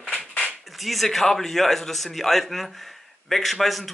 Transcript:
Diese Kabel hier, also das sind die alten, wegschmeißen.